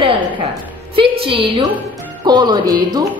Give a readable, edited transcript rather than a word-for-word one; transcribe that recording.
Branca, fitilho colorido.